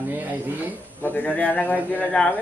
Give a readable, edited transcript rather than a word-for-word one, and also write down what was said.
Ay, di. Magkita niya na ko kila.